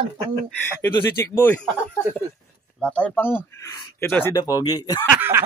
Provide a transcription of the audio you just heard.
Ito si Chick Boy. Wala tayo pang... Ito si Dapogi.